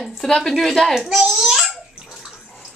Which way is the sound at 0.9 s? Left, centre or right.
Centre.